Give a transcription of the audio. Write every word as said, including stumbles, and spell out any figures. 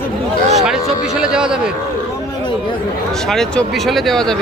সাড়ে চব্বিশ হলে দেওয়া যাবে, সাড়ে চব্বিশ হলে দেওয়া যাবে।